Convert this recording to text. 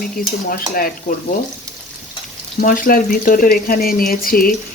আমি কিছু মশলা অ্যাড করব। মশলার ভিতরে এখানে নিয়েছি।